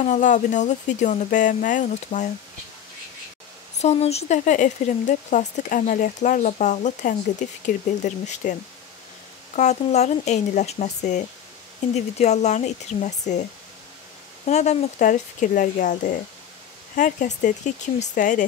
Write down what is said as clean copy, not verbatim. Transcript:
Kanala abunə olub videonu bəyənməyi unutmayın. Sonuncu dəfə efirimdə plastik əməliyyatlarla bağlı tənqidi fikir bildirmişdim. Qadınların eyniləşməsi, individuallarını itirməsi. Buna da müxtəlif fikirlər gəldi. Hər kəs dedi ki, kim istəyir.